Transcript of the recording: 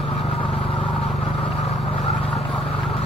(no speech)